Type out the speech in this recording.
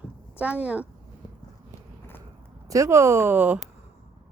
짱이야. 제거.